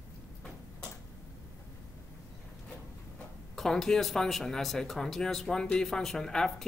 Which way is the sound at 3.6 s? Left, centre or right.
Centre.